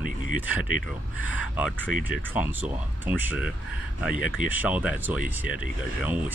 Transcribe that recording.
领域的这种垂直创作，同时也可以捎带做一些这个人物。